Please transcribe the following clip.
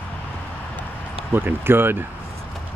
Looking good.